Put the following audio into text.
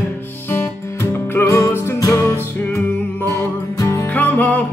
Up close to those who mourn. Come all.